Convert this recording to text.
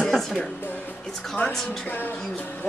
Is here. It's concentrated. Use